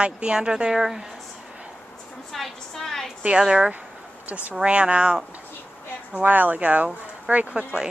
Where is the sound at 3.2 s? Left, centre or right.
Centre.